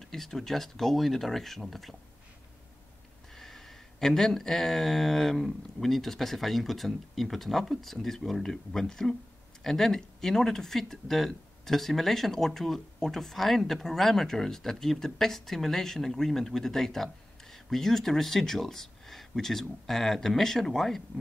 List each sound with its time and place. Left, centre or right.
0.0 s speech: centre
3.3 s speech: centre